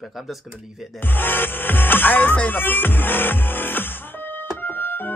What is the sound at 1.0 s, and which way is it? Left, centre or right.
Music, left.